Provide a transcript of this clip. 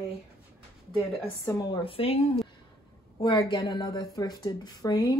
I did a similar thing where again another thrifted frame.